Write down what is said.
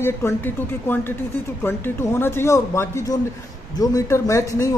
ये 22 की क्वांटिटी थी तो 22 होना चाहिए, और बाकी जो मीटर मैच नहीं।